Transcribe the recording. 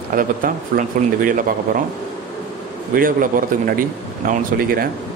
அதை பற்றி தான் full and full இந்த வீடியோவில் பார்க்க போகிறோம். வீடியோக்குள்ளே போகிறதுக்கு முன்னாடி நான் ஒன்று சொல்லிக்கிறேன்.